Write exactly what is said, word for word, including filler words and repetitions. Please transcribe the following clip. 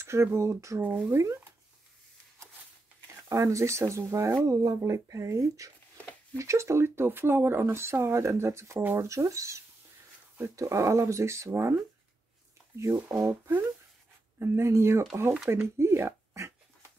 Scribble drawing. And this as well, lovely page. Just a little flower on the side, and that's gorgeous. Little, I love this one. You open and then you open here.